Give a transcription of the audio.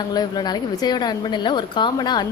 இவ்வளோ நாளைக்கு விஜயோட அன்புன்னு இல்லை, ஒரு காமனாக.